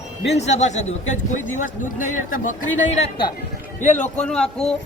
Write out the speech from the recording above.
બિન સભાસદો કે કોઈ દિવસ દૂધ નહીં રાખતા, બકરી નહીં રાખતા, એ લોકોનું આખું.